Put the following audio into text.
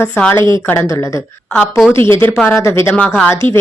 சாலையை கடந்துள்ளது. அப்போது எதிர்பாராத விதமாக.